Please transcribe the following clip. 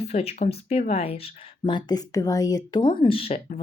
Голосочком співаєш. Мати співає тонше.